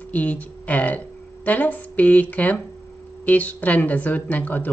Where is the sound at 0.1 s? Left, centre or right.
Centre.